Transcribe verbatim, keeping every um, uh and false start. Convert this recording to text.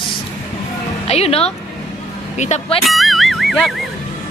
Ayun, no? Kita puwet. Yak.